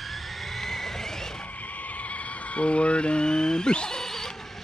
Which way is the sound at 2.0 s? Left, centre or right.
Left.